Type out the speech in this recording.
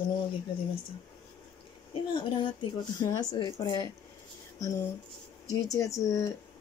の逆が出ました。では、占っていこうと思います。これ、11月。